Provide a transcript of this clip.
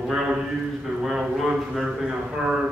Well used and well run from everything I've heard.